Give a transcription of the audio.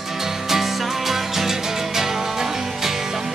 Someone to hold on to.